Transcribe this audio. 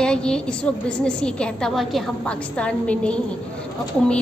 ये इस वक्त बिज़नेस ये कहता हुआ कि हम पाकिस्तान में नहीं उम्मीद।